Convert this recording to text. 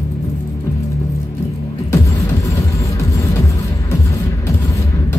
(no speech)